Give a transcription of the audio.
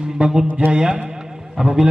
Bangun Jaya. Apabila